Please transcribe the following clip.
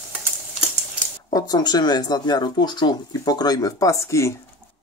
Odsączymy z nadmiaru tłuszczu i pokroimy w paski.